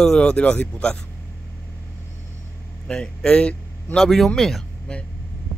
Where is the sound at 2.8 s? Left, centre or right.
Centre.